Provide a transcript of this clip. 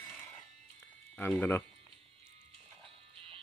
I'm gonna.